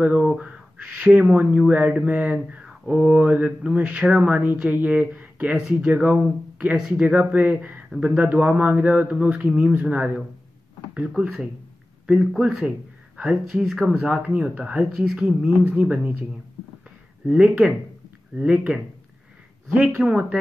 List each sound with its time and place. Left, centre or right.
0.0 s speech: centre
5.6 s speech: centre
12.4 s speech: centre
13.9 s speech: centre
17.3 s speech: centre